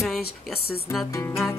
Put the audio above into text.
Strange, guess there's nothing I